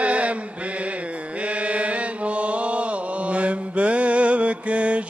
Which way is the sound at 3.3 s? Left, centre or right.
Right.